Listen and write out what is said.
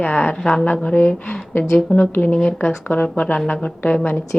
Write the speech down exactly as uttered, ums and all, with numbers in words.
আর রান্নাঘরে যে কোনো ক্লিনিংয়ের কাজ করার পর রান্নাঘরটায় মানে।